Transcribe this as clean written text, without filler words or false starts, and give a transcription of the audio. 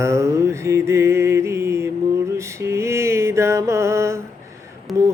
তাওহীদেরই মুর্শিদ আমার।